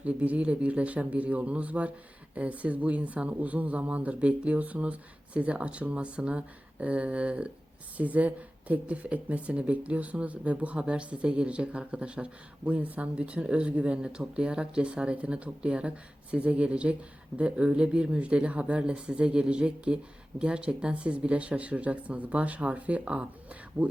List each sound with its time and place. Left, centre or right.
0.0 s speech: right